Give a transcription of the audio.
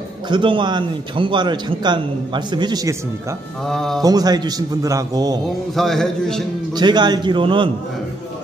그동안 경과를 잠깐 말씀해 주시겠습니까? 봉사해 주신 분들하고 봉사해 주신 분들 제가 알기로는 네.